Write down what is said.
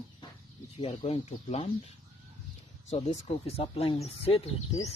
which we are going to plant. So this coffee sapling will sit with this.